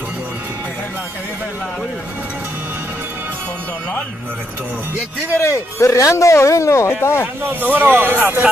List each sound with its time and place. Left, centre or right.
5.4 s speech: left
6.9 s speech: left
7.4 s a man's voice: right